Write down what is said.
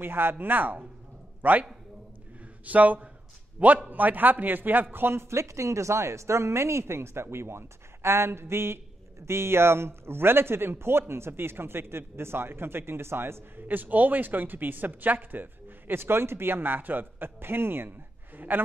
We had now, right? So what might happen here is we have conflicting desires. There are many things that we want, and the relative importance of these conflicting desires is always going to be subjective. It's going to be a matter of opinion. And